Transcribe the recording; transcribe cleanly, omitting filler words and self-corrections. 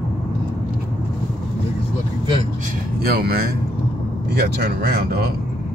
Niggas lucky day. Yo, man. You got to turn around, dog.